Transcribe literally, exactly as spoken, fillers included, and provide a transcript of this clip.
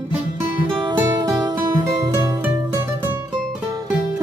(no speech)